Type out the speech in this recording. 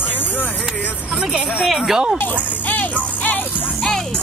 I'm gonna get hit. Go. Hey, hey, hey.